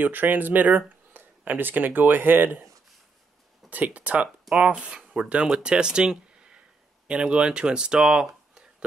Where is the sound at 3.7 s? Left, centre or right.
Right.